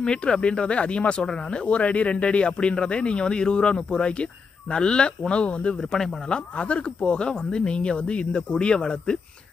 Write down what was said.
Metre அப்படின்றதே அதிகமாக சொல்கிறேன் நான். 1 அடி 2 அடி அப்படின்றதே நீங்கள் வந்து 20 ரூபா 30 ரூபாய்க்கு நல்ல உணவு வந்து விற்பனை பண்ணலாம். அதற்கு போக வந்து நீங்கள் வந்து இந்த கொடியை வளர்த்து